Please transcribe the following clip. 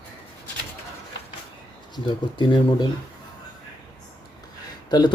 দেখো, তিনের মডেল। তাহলে।